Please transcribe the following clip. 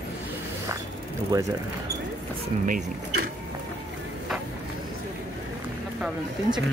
The weather is amazing. No problem.